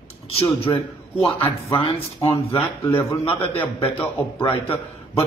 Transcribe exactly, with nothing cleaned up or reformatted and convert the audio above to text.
children who are advanced on that level, not that they're better or brighter, but